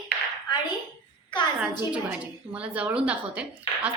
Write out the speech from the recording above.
आणि काजूची भाजी. तुम्हाला जवळून दाखवते आज.